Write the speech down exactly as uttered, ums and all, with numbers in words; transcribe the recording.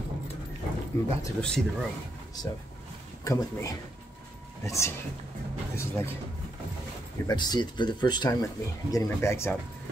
I'm about to go see the room, so come with me. Let's see. This is like, you're about to see it for the first time with me. I'm getting my bags out.